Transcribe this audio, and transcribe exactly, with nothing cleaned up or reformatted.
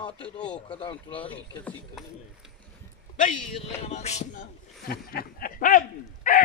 Te tocca tanto la ricca, zicca. Birra, Madonna! Pam!